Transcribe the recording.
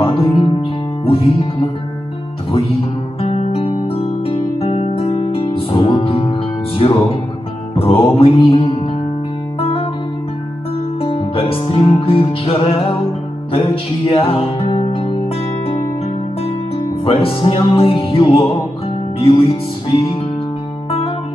Падають у вікна твої золотих зірок промені, де стрімких джерел течія, весняних гілок білий цвіт.